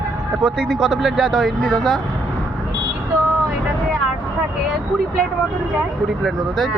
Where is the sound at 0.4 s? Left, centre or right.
Centre.